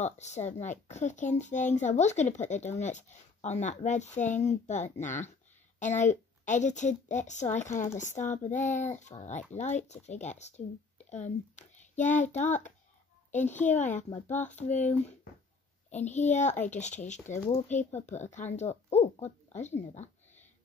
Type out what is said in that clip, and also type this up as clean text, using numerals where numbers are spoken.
Got some like cooking things. I was going to put the donuts on that red thing, but nah. And I edited it so like I have a star there for like lights if it gets too yeah, dark. In here I have my bathroom. In here I just changed the wallpaper, put a candle. Oh god, I didn't know that.